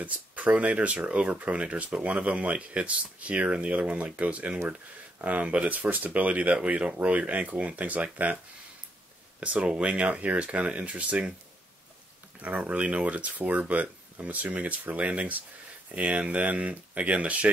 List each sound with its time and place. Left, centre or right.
0.0 s speech: right
9.4 s speech: right
12.4 s speech: right